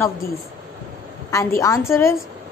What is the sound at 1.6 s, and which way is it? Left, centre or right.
Speech, centre.